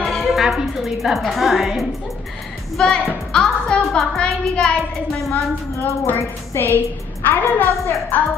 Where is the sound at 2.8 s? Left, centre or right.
Centre.